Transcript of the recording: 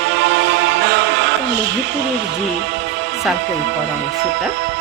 তাহলে ভেতরের যে সার্কেল করা অংশটা।